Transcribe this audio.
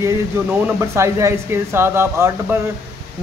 ये जो 9 number size है इसके साथ आप 8 नंबर।